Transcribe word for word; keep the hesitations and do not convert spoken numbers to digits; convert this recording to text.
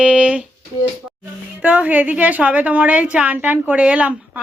তো এদিকে সবে তোমার এই চান টান করে এলাম।